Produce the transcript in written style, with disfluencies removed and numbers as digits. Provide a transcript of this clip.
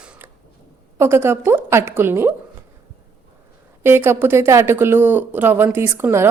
ఒక కప్పు అటుకుల్ని, ఏ కప్పుతో అయితే అటుకులు రవ్వను తీసుకున్నారో.